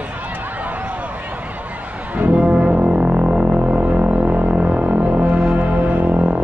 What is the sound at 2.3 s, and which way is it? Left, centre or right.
Music, right.